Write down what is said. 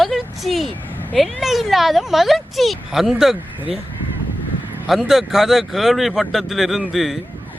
மகிழ்ச்சி, எல்லை இல்லாத மகிழ்ச்சி. அந்த கதை கேள்விப்பட்டதிலிருந்து.